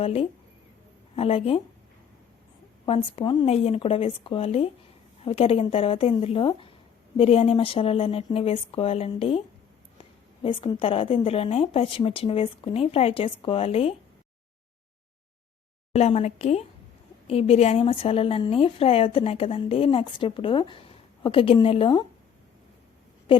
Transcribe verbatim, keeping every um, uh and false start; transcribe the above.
అలాగే one spoon నెయ్యిని కూడా వేసుకోవాలి. అవి కరిగిన తర్వాత ఇందులో బిర్యానీ మసాలాలన్నింటినీ వేసుకోవాలండి. వేసుకున్న తర్వాత ఇందులోనే పచ్చిమిర్చిని వేసుకుని ఫ్రై చేసుకోవాలి. ఇలా మనకి ఈ బిర్యానీ మసాలాలన్నీ ఫ్రై అవుతున్నాయి కదండి. నెక్స్ట్ ఇప్పుడు ఒక గిన్నెలో.